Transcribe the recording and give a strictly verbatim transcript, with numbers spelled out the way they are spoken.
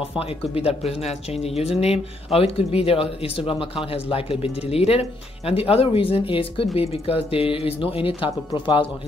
Found. It could be that person has changed the username, or it could be their Instagram account has likely been deleted. And the other reason is could be because there is no any type of profiles on